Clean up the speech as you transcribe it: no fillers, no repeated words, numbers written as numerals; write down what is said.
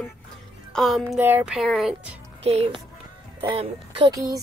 Their parent gave them cookies.